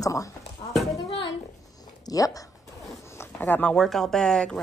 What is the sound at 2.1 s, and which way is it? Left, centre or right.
A woman's voice, centre.